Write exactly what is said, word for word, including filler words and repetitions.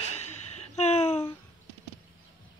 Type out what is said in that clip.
Oh.